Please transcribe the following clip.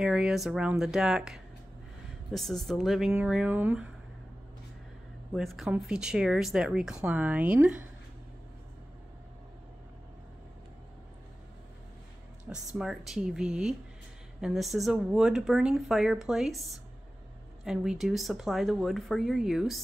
Areas around the deck. This is the living room with comfy chairs that recline. A smart TV. And this is a wood burning fireplace, and we do supply the wood for your use.